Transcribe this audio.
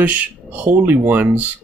Holy ones.